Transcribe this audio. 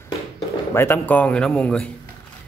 7-8 con rồi đó mọi người.